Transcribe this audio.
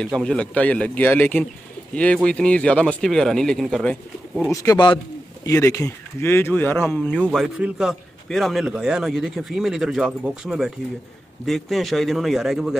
का मुझे लगता है ये लग गया है, लेकिन ये कोई इतनी ज़्यादा मस्ती वगैरह नहीं लेकिन कर रहे हैं। और उसके बाद ये देखें, ये जो यार हम new white frill का पेड़ हमने लगाया है ना, ये देखें फीमेल इधर जाके बॉक्स में बैठी हुई है। देखते हैं शायद इन्होंने यार एग वगैरह।